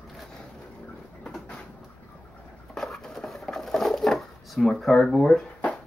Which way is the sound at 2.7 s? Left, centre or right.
Centre.